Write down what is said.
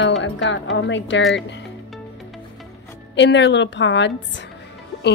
So I've got all my dirt in their little pods.